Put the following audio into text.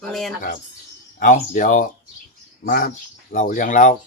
แม่น ครับ เอาเดี๋ยวมาเล่าเรื่องราว